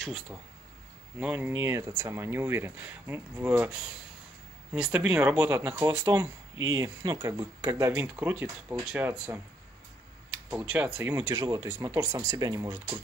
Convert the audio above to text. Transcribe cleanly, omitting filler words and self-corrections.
Чувство, но не этот самый, не уверен. Нестабильно работает на холостом и, ну, как бы, когда винт крутит, получается ему тяжело, то есть мотор сам себя не может крутить.